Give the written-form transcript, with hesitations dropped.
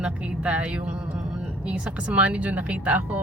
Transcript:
Nakita yung isang kasama ni June, nakita ako.